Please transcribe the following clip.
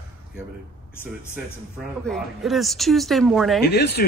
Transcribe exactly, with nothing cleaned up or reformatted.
Yeah, but it, so it sits in front of the body Okay, it is Tuesday morning. It is Tuesday.